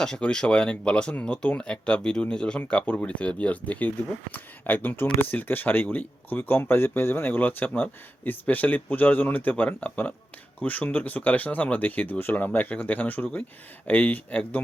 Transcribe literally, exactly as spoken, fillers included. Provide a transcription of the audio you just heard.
আশা করি সবাই অনেক ভালো আছেন। নতুন একটা ভিডিও নিয়ে চলে আসলাম কাপড় বিডি থেকে। ভিউয়ার্স, দেখিয়ে দিব একদম চুনরি সিল্কের শাড়িগুলি খুবই কম প্রাইসে পেয়ে যাবেন। এগুলো হচ্ছে আপনার স্পেশালি পূজার জন্য নিতে পারেন আপনারা। খুবই সুন্দর কিছু কালেকশন আছে, আমরা দেখিয়ে দিব। চলুন আমরা একটা একটা দেখানো শুরু করি। এই একদম।